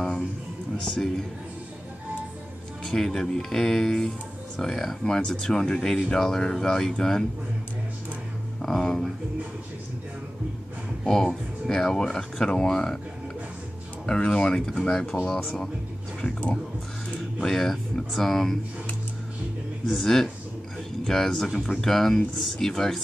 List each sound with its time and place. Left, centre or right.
0.8 s speech: centre
2.8 s speech: centre
8.6 s speech: centre
11.1 s speech: centre
14.0 s speech: left
17.5 s speech: centre
19.9 s speech: centre